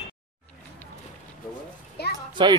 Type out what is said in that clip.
So.